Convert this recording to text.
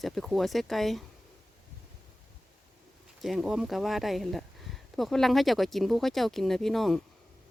จะไปขัวใส่ไก่ แจงอ้อมก็ว่าได้หั่นละพวกฝรั่งเขาเจ้าก็กินผู้เขาเจ้ากินนะพี่น้อง